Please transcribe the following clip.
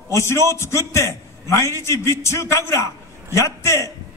お城を作って毎日備中神楽やって。